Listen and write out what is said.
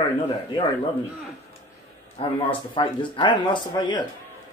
Already know that. They already love me. I haven't lost the fight. I haven't lost the fight yet.